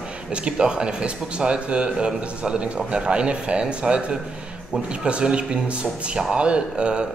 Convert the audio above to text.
Es gibt auch eine Facebook-Seite, das ist allerdings auch eine reine Fanseite. Und ich persönlich bin sozial.